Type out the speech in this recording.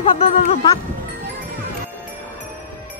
박.